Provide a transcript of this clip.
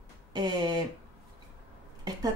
Está